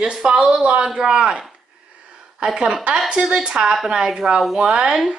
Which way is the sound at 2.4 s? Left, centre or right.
Centre.